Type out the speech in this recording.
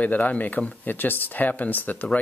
That I make them. It just happens that the right